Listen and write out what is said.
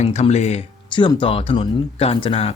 งทำเลเชื่อมต่อถนนกาญจนา